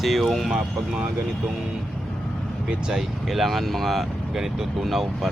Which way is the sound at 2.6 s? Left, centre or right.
Centre.